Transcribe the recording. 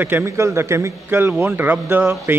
The chemical won't rub the paint.